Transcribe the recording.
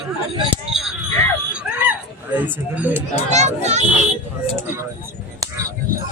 5 సెకండ్లు. 45 సెకండ్లు.